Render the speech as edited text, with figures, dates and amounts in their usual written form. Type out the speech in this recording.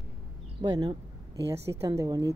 Bueno, y así están de bonitos.